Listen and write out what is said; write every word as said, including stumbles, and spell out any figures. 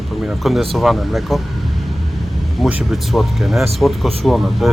Przypominam, kondensowane mleko. Musi być słodkie, nie? Słodko-słone. To.